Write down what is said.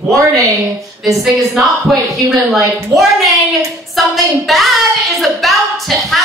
Warning, this thing is not quite human, like, warning, something bad is about to happen.